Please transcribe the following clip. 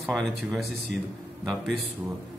Falha tivesse sido da pessoa.